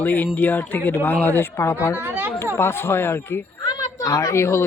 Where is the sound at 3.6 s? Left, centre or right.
Left.